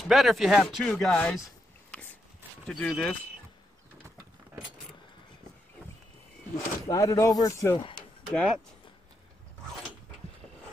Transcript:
Better if you have two guys to do this. Just slide it over to that.